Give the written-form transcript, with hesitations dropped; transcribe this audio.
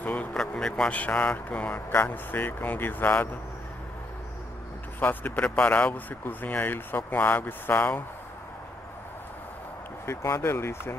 Para comer com a charque, uma carne seca, um guisado. Muito fácil de preparar, você cozinha ele só com água e sal. E fica uma delícia, né?